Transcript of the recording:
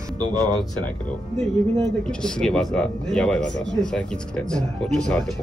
動画は映せないけど、で、指の間すげえ技、やばい技、最近作ったやつ。こうちょっと触ってこう。